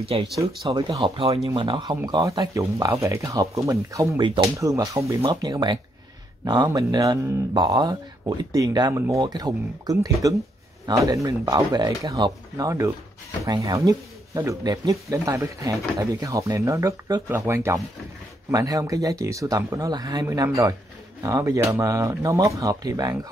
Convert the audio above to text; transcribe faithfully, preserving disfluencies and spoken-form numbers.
Trầy xước so với cái hộp thôi, nhưng mà nó không có tác dụng bảo vệ cái hộp của mình không bị tổn thương và không bị móp nha các bạn. Nó mình nên bỏ một ít tiền ra mình mua cái thùng cứng thì cứng nó để mình bảo vệ cái hộp nó được hoàn hảo nhất, nó được đẹp nhất đến tay với khách hàng. Tại vì cái hộp này nó rất rất là quan trọng. Các bạn thấy không, cái giá trị sưu tầm của nó là hai mươi năm rồi. Đó, bây giờ mà nó móp hộp thì bạn không.